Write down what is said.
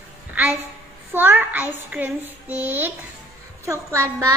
Four ice cream stick, chocolate bar.